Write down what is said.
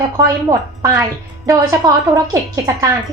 ค่อยๆหมดไป โดยเฉพาะธุรกิจกิจการที่